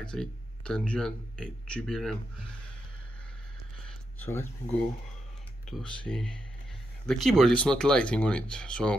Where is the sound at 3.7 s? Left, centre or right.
Centre.